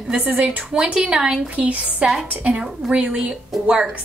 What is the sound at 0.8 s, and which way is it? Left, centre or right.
A woman's voice, centre.